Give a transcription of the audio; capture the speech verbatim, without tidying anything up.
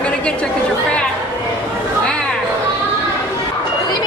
I'm gonna get you because you're fat. Ah.